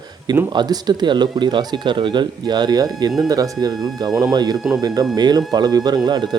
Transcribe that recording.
இன்னும் அதிர்ஷ்டத்தை அள்ளக்கூடிய ராசிக்காரர்கள் யார் யார், எந்தெந்த ராசிக்காரர்கள் கவனமாக இருக்கணும் அப்படின்ற மேலும் பல விவரங்களை அடுத்த.